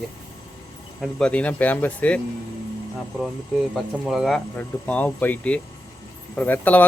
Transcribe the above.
அது பார்த்தீங்கன்னா பேம்பஸ்ஸு, அப்புறம் வந்துட்டு பச்சை மிளகா, 2 மாவு போயிட்டு, அப்புறம் வெத்தலை.